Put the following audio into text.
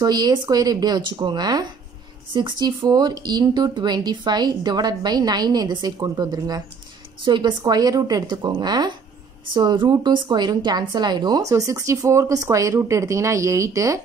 So ஏ square இப்படியே வச்சுக்கோங்க. 64 into 25 divided by 9 இந்த சைட் கொண்டு வந்துருங்க. ஸோ இப்போ ஸ்கொயர் ரூட் எடுத்துக்கோங்க. ஸோ ரூட்டும் ஸ்கொயரும் கேன்சல் ஆகிடும். ஸோ 64க்கு ஸ்கொயர் ரூட் எடுத்தீங்கன்னா 8.